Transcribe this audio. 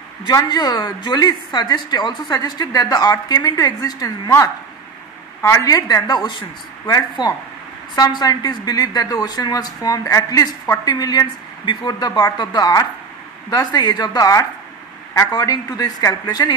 John Jolis also suggested that the earth came into existence much earlier than the oceans were formed. Some scientists believe that the ocean was formed at least 40 million before the birth of the earth. Thus, the age of the earth, according to this calculation,